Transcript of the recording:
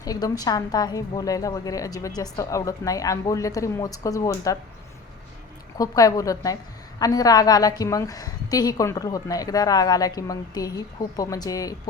एकदम शांत आहे, बोलायला वगैरे अजिबात जास्त आवडत नाही आणि बोलले तरी मोजकंच बोलतात, खूप काय बोलत नाहीत. आणि राग आला की मग तेही कंट्रोल होत नाही. एकदा राग आला की मग तेही खूप म्हणजे.